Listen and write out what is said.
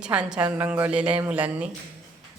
छान छान रंगवलेलं आहे मुलांनी.